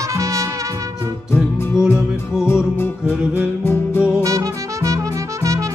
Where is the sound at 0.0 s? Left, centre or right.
Right.